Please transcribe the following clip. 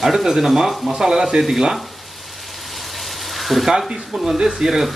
அடுத்தது நம்ம மசாலாலாம் சேர்த்திக்கலாம். ஒரு 1/4 டீஸ்பூன் வந்து சீரக.